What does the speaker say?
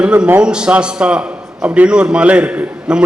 Mount Sastha அப்படின்னு ஒரு மலை இருக்குது.